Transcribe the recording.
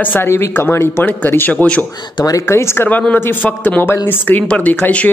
સારી એવી કમાણી પણ કરી શકો છો. તમારે કંઈ જ કરવાનું નથી, ફક્ત મોબાઈલની સ્ક્રીન પર દેખાય છે.